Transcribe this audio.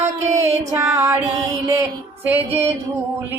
কে ছাড়িলে সে যে ধুলি।